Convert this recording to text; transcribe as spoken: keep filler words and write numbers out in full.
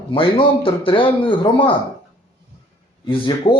Майном територіальної громади, із якого